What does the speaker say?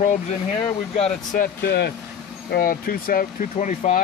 Probes in here. We've got it set to 225.